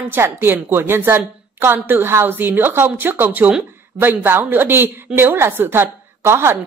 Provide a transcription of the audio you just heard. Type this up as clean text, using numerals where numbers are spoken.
Chặn tiền của nhân dân, còn tự hào gì nữa không trước công chúng? Vênh váo nữa đi nếu là sự thật, có hận.